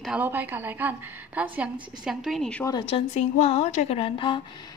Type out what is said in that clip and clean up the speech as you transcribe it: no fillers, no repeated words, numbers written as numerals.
塔罗牌卡来看，他想对你说的真心话哦，这个人他。